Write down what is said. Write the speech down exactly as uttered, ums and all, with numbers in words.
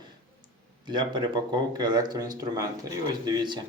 для перепаковки електроінструмента. І ось дивіться.